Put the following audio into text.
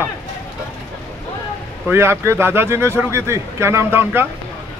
तो ये आपके दादाजी ने शुरू की थी, क्या नाम था उनका?